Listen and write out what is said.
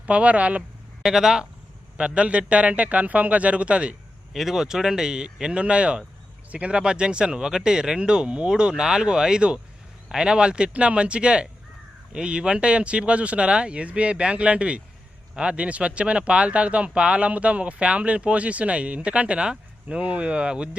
Power వాళ్ళ కదా. పెద్దలు తిట్టారంటే కన్ఫామ్గా జరుగుతుంది. ఇదిగో చూడండి ఎన్ని ఉన్నాయో. సికింద్రాబాద్ జంక్షన్ 1, 2, 3, 4, 5. అయినా వాళ్ళు తిట్టినా మంచిగే. ఇవంటే ఏం చీప్గా చూస్తున్నారా? ఎస్బీఐ బ్యాంక్ లాంటివి. దీని స్వచ్ఛమైన పాలు తాగుతాం, పాలు అమ్ముతాం, ఒక ఫ్యామిలీని పోషిస్తున్నాయి. ఇంతకంటేనా నువ్వు?